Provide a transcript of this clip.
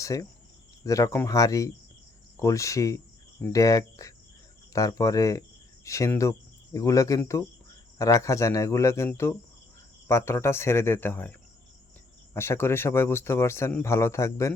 যেরকম হাঁড়ি, কলসি, ডেক, তারপরে সিন্দুক, এগুলো কিন্তু রাখা যায় না, এগুলো কিন্তু পাত্রটা ছেড়ে দিতে হয়। আশা করি সবাই বুঝতে পারছেন। ভালো থাকবেন।